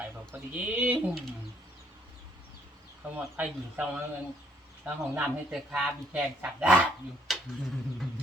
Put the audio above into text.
ไปแบบพอดี เขาหมดไฟหญิงเข้ามาเงินแล้วห้องน้ำให้เจอคามีแขงสับดาบอยู่